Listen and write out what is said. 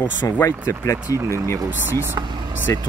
Pour son White Platine, le numéro 6, c'est